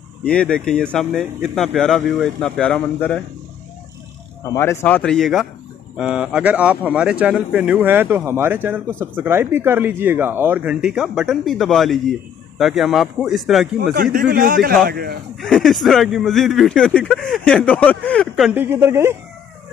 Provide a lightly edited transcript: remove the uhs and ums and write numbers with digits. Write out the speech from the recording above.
ये देखें, ये सामने इतना प्यारा व्यू है, इतना प्यारा मंजर है। हमारे साथ रहिएगा। अगर आप हमारे चैनल पे न्यू हैं तो हमारे चैनल को सब्सक्राइब भी कर लीजिएगा और घंटी का बटन भी दबा लीजिए ताकि हम आपको इस तरह की मज़ीद वीडियो दिखा। ये दो घंटी किधर गई?